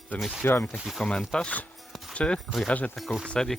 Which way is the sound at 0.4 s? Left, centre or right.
Left.